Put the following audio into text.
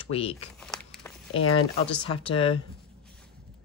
Week. And I'll just have to